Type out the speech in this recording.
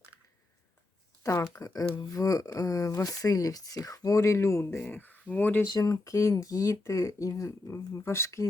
Так, в Василівці хворі люди, хворі жінки, діти і важкий.